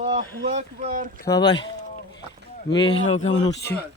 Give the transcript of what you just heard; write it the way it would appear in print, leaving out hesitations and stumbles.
সবাই, মেয়েরাও কেমন উঠছে।